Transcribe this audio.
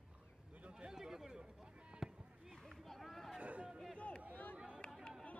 দুইজন।